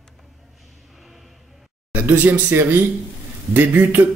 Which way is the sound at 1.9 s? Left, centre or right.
Right.